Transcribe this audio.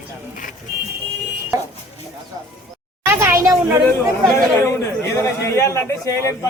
ఆయనే ఉన్నాడు. ఏదైనా చేయాలంటే చేయలేని.